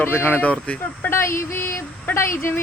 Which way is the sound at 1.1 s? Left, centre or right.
Left.